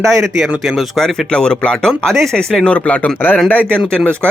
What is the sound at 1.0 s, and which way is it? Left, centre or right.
Speech, centre.